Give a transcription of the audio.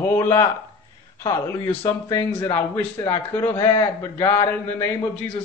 Whole lot. Hallelujah. Some things that I wish that I could have had, but God, in the name of Jesus,